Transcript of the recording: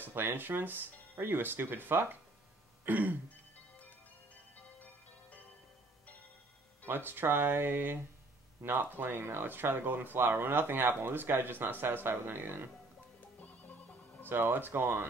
To play instruments? Are you a stupid fuck? Let's try not playing that. Let's try the golden flower. Well, nothing happened. Well, this guy's just not satisfied with anything. So let's go on.